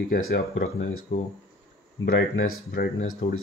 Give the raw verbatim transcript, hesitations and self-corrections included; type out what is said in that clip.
कैसे आपको रखना है इसको। ब्राइटनेस ब्राइटनेस थोड़ी।